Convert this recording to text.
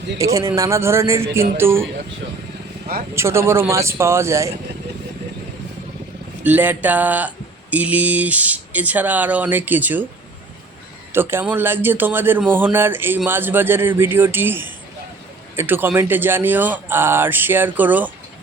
এখানে নানা ধরনের কিন্তু ছোট বড় মাছ পাওয়া যায়, ল্যাটা, ইলিশ, এছাড়া আরও অনেক কিছু। তো কেমন লাগছে তোমাদের মোহনার এই মাছ বাজারের ভিডিওটি একটু কমেন্টে জানিও আর শেয়ার করো।